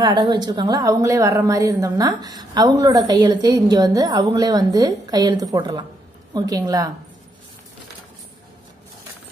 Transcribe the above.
அடகு வச்சுருக்காங்களோ அவங்களே வர்ற மாதிரி இருந்தோம்னா அவங்களோட கையெழுத்தே இங்கே வந்து அவங்களே வந்து கையெழுத்து போட்டுடலாம். ஓகேங்களா?